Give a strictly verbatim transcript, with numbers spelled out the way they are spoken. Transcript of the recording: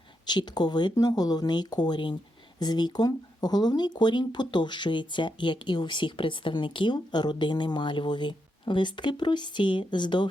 Чітко видно головний корінь. З віком головний корінь потовщується, як і у всіх представників родини мальвові. Листки прості, з довгими.